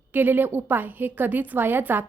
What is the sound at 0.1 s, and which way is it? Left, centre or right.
A woman's voice, right.